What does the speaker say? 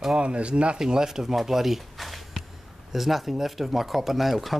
Oh, and there's nothing left of my bloody... There's nothing left of my copper nail.